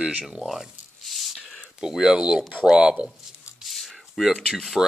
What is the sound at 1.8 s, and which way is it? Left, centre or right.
Speech, centre.